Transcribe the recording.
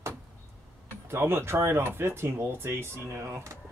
So I'm going to try it on 15 volts AC now.